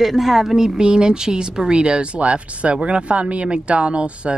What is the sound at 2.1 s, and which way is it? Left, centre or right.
Speech, right.